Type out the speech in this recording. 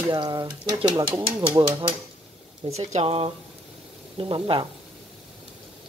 Giờ nói chung là cũng vừa vừa thôi. Mình sẽ cho nước mắm vào.